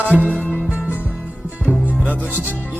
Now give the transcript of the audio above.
Nagle radość.